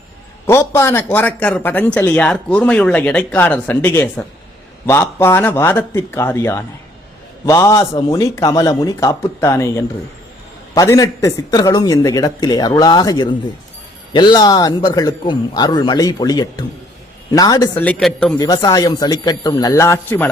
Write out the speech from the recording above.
கோப்பான கோரக்கர் பதஞ்சலியார், கூர்மையுள்ள இடைக்காடர் சண்டிகேசர், வாப்பான வாதத்திற்காதியான வாசமுனி கமலமுனி காப்புத்தானே என்று 18 சித்தர்களும் இந்த இடத்திலே அருளாக இருந்து எல்லா அன்பர்களுக்கும் அருள் மழை பொழியட்டும், நாடு செழிக்கட்டும், விவசாயம் செழிக்கட்டும், நல்லாட்சி.